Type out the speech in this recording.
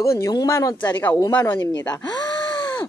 6만원짜리가 5만원입니다.